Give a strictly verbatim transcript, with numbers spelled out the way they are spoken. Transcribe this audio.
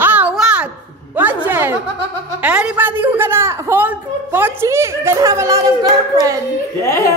Ah, what? What, Jen? Anybody who gonna hold Pochi gonna have a lot of girlfriend. Yeah.